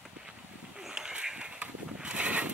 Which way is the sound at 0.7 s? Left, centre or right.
Centre.